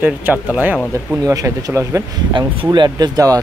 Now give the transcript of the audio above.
চারতলায় আমাদের পূর্ণিমা শাড়িতে চলে আসবেন এবং ফুল অ্যাড্রেস দেওয়া।